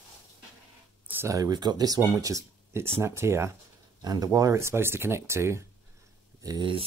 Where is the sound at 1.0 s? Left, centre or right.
Centre.